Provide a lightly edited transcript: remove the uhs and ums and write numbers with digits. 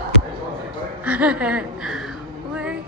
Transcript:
We're